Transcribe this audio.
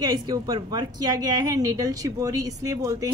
है, इसके ऊपर वर्क किया गया है। निडल शिबोरी इसलिए बोलते